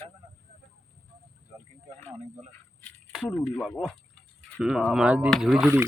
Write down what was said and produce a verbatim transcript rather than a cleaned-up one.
জল কিন্তু এখন অনেক জল আছে। হুম, মাছ দিয়ে ঝুড়ি ঝুড়ি।